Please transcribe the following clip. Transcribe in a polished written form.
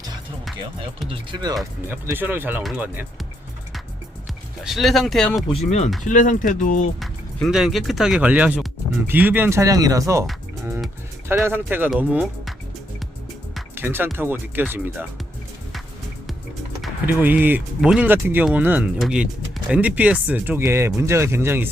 자, 들어볼게요. 에어컨도 좀 틀고 같습니다. 에어컨도 시원하게 잘 나오는 것 같네요. 자, 실내 상태 한번 보시면 실내 상태도 굉장히 깨끗하게 관리하셨고 비흡연 차량이라서 차량 상태가 너무 괜찮다고 느껴집니다. 그리고 이 모닝 같은 경우는 여기 NDPS 쪽에 문제가 굉장히